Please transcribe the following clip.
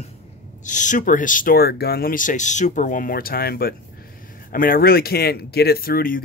Super historic gun. Let me say super one more time, but I mean, I really can't get it through to you.